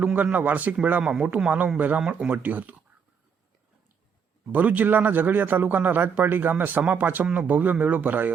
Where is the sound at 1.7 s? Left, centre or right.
Right.